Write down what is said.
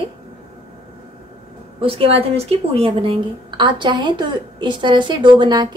उसके बाद हम इसकी पूरियां बनाएंगे। आप चाहें तो इस तरह से डो बना के।